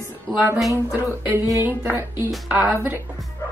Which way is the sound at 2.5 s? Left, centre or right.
Right.